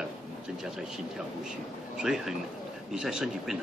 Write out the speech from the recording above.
增加在心跳呼吸，所以你在身体变得。